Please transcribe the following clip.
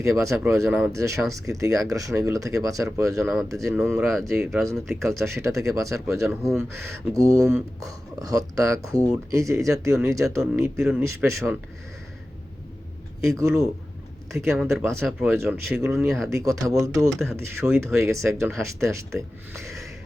থেকে বাঁচা প্রয়োজন, আমাদের যে সাংস্কৃতিক আগ্রাসন এগুলো থেকে বাঁচার প্রয়োজন, আমাদের যে নোংরা যে রাজনৈতিক কালচার সেটা থেকে বাঁচার প্রয়োজন, গুম, হত্যা, খুন, এই যে এই জাতীয় নির্যাতন, নিপীড়ন, নিষ্পেষণ, এগুলো থেকে আমাদের বাঁচা প্রয়োজন। সেগুলো নিয়ে হাদি কথা বলতে বলতে হাদি শহীদ হয়ে গেছে একজন হাসতে হাসতে।